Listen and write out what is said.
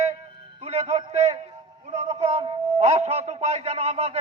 তুলে ধরতে কোন রকম অসৎ উপায় যেন আমাদের।